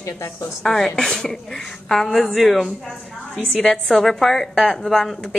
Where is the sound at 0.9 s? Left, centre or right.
Centre.